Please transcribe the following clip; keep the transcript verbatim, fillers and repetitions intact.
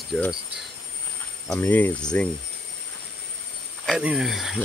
Just amazing. Anyway.